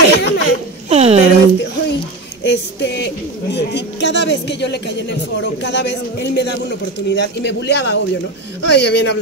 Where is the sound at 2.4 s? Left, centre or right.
Left.